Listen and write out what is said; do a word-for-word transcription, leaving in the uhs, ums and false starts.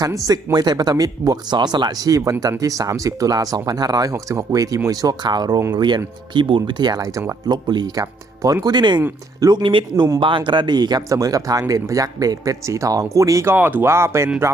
ขันศึกมวยไทยพันธมิตรบวกสอสละชีพวันจันทร์ที่ สามสิบ ตุลา สองพันห้าร้อยหกสิบหก เวทีมวยชั่วคราวโรงเรียนพิบูลวิทยาลัยจังหวัดลพบุรีครับ ผลคู่ที่ หนึ่ง ลูกนิมิตหนุ่มบางกระดีครับเสมอกับทางเด่นพยัคฆ์เดชเพชรสีทอง คู่นี้ก็ถือว่าเป็นดรา